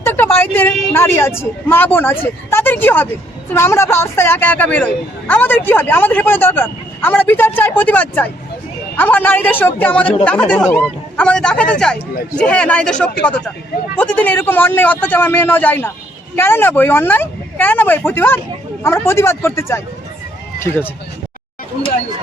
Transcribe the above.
প্রত্যেকটা বাড়িতে নারী আছে, মা বোন আছে, তাদের কি হবে? আমরা রাস্তায় একা একা বেরোই, আমাদের কি হবে? আমাদের হেফাজত দরকার। আমরা বিচার চাই, প্রতিবাদ চাই। আমার নারীদের শক্তি আমাদের দেখাতে হবে। আমাদের দেখাতে চাই যে হ্যাঁ, নারীদের শক্তি কতটা। প্রতিদিন এরকম অন্যায় অত্যাচার আমার মেনে নেওয়া যায় না। কেন নেবো এই অন্যায়? কেন নেবো এই প্রতিবাদ? আমরা প্রতিবাদ করতে চাই। ঠিক আছে।